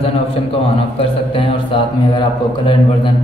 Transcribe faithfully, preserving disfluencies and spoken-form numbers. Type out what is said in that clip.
Option को on off कर सकते हैं और साथ में अगर आपको कलर इन्वर्जन।